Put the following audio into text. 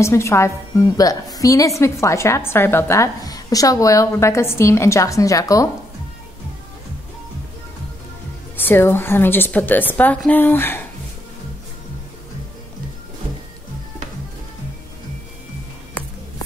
Venus McFlytrap, sorry about that. Rochelle Goyle, Rebecca Steam, and Jackson Jekyll. So let me just put this back now.